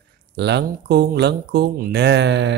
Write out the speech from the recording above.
Lengkung, lengkung. Nah.